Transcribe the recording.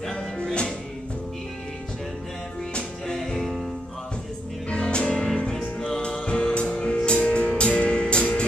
Celebrating each and every day of this miracle Christmas.